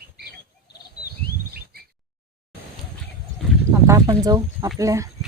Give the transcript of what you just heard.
आता आपण जाऊ आपल्या.